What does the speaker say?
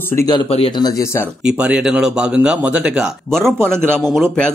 సుడిగాలి పర్యటన చేశారు. ఈ పర్యటనలో భాగంగా మొదటగా బొర్రంపాలెం గ్రామంలో పేద